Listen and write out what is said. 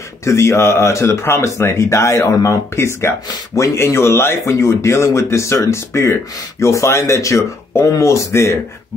To the promised land. He died on Mount Pisgah. When in your life, when you are dealing with this certain spirit, you'll find that you're almost there.